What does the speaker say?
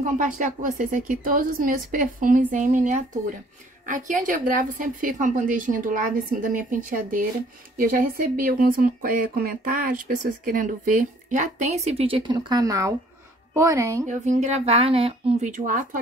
Compartilhar com vocês aqui todos os meus perfumes em miniatura. Aqui onde eu gravo sempre fica uma bandejinha do lado, em cima da minha penteadeira. E eu já recebi alguns comentários, pessoas querendo ver. Já tem esse vídeo aqui no canal. Porém, eu vim gravar, né, um vídeo atualizado.